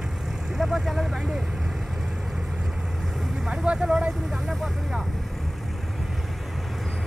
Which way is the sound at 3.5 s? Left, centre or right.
Centre.